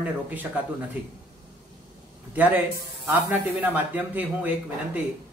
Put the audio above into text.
રોકી શકાતું નથી. ત્યારે આપના ટીવીના માધ્યમથી હું એક વિનંતી.